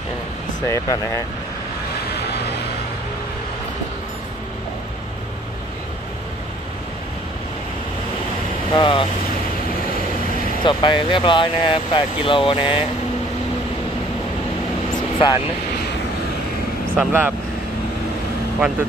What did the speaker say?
Save ก่อนนะฮะ ก็ จบไปเรียบร้อยนะฮะ8 กิโลนะฮะ สุขสันต์ สำหรับ วันตรุษ